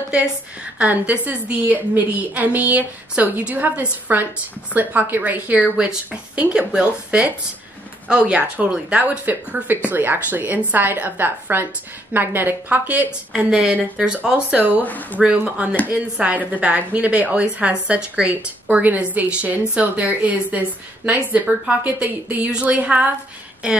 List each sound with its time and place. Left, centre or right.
0.1 s a woman's voice: centre
5.8 s a woman's voice: centre
13.5 s speech: centre
14.9 s speech: left
15.1 s a woman's voice: centre